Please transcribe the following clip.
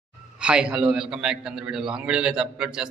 Hi hello welcome back to అందరి video. Long వీడియోలు అయితే అప్లోడ్ చేస్తాను.